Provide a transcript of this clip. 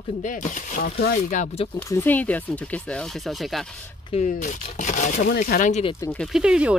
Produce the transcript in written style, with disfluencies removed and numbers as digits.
근데 그 아이가 무조건 군생이 되었으면 좋겠어요. 그래서 제가 저번에 자랑질했던 그 피델리오.